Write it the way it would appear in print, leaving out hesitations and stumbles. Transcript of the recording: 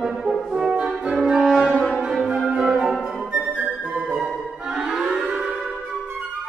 (no speech)